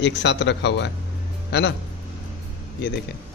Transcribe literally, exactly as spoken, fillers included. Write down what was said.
एक साथ रखा हुआ है, है ना। ये देखें।